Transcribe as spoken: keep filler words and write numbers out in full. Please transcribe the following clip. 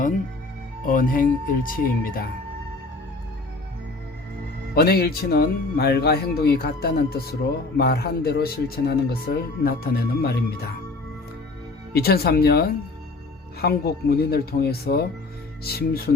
언행일치입니다. 언행일치는 말과 행동이 같다는 뜻으로 말한 대로 실천하는 것을 나타내는 말입니다. 이천삼 년 한국 문인을 통해서 심순